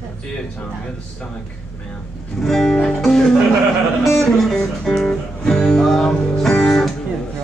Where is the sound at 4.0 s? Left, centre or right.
Centre.